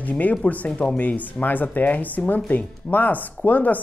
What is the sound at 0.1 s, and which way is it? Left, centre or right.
Speech, left.